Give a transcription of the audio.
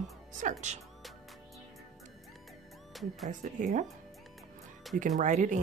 search. You press it here. You can write it